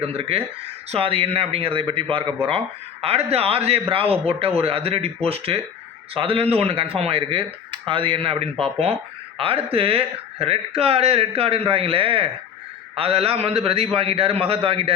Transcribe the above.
வந்திருக்கு. ஸோ அது என்ன அப்படிங்கிறதை பற்றி பார்க்க போகிறோம். அடுத்து ஆர்ஜே பிராவோ போட்ட ஒரு அதிரடி போஸ்ட்டு. ஸோ அதுலேருந்து ஒன்று கன்ஃபார்ம் ஆகிருக்கு. அது என்ன அப்படின்னு பார்ப்போம். அடுத்து ரெட் கார்டு, red கார்டுன்றாங்களே, அதெல்லாம் வந்து பிரதீப் வாங்கிட்டார், மகத் வாங்கிட்டார்.